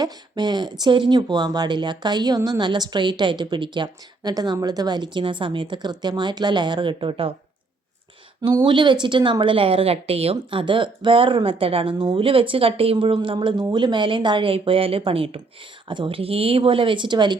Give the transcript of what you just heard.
ചെരിഞ്ഞു പോകാൻ പാടില്ല. കൈ ഒന്ന് നല്ല സ്ട്രെയിറ്റ് ആയിട്ട് പിടിക്കാം. എന്നിട്ട് നമ്മളിത് വലിക്കുന്ന സമയത്ത് കൃത്യമായിട്ടുള്ള ലെയർ കിട്ടും കേട്ടോ. നൂല് വെച്ചിട്ട് നമ്മൾ ലെയർ കട്ട് ചെയ്യും, അത് വേറൊരു മെത്തേഡാണ്. നൂല് വെച്ച് കട്ട് ചെയ്യുമ്പോഴും നമ്മൾ നൂല് മേലെയും താഴെയായി പോയാൽ പണി കിട്ടും. അത് ഒരേപോലെ വെച്ചിട്ട്.